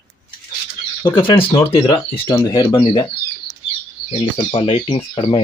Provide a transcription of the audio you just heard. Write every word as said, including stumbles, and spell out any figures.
Okay friends, ನೋಡ್ತಿದ್ರ ಇಷ್ಟೊಂದು hair ಬಂದಿದೆ. ಇಲ್ಲಿ ಸ್ವಲ್ಪ ಲೈಟಿಂಗ್ಸ್ ಕಡಿಮೆ.